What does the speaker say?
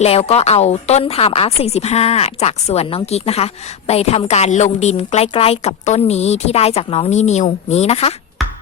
แล้วก็เอาต้นพามอาร์ค45 จากสวนน้องกิ๊กนะคะ ไปทำการลงดินใกล้ๆกับต้นนี้ที่ได้จากน้องนี่นิวนี้นะคะ